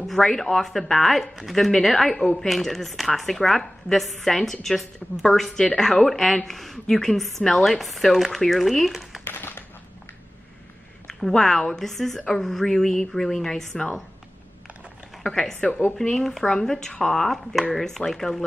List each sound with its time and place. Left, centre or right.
0.0 s a woman's voice: centre
9.2 s a sound: left
11.1 s a woman's voice: centre
15.3 s a woman's voice: left; by 18.4 s centre